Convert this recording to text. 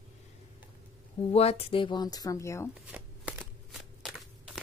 What they want from you.